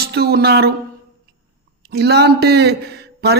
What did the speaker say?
ఉన్నారు. ఇలాంటి.